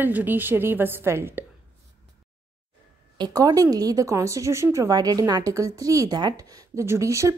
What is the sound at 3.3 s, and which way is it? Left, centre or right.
Speech, right.